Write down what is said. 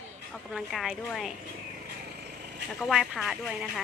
ออกกำลังกายด้วย แล้วก็ไหว้พระด้วยนะคะ